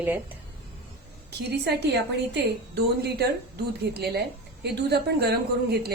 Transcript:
आहेत. खिरीसाठी आपण इथे 2 लिटर दूध घेतलेलं आहे. हे दूध आपण गरम करून घेतले.